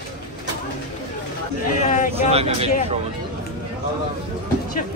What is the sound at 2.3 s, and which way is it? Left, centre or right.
Speech, centre.